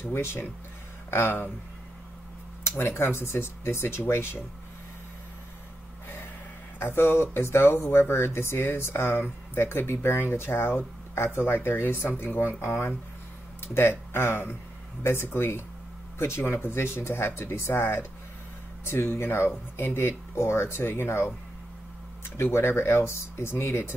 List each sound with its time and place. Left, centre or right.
0.0 s speech: left
1.1 s speech: left
2.7 s speech: left
6.8 s speech: left
12.6 s speech: left